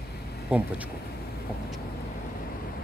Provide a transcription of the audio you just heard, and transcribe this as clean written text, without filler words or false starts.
Помпочку. Помпочку.